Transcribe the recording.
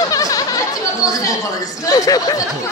Là, tu vas penser.